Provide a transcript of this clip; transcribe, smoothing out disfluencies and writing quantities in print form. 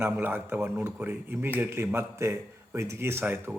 ಆಗ್ತವ ನೋಡ್ಕೊರಿ. ಇಮಿಡಿಯೇಟ್ಲಿ ಮತ್ತೆ ವೈದ್ಯಕೀಯ ಸಹಾಯ ತಗೋ.